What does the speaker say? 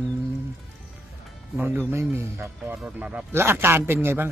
มองดูไม่มี ครับเพราะรถมารับ แล้วอาการเป็นไงบ้าง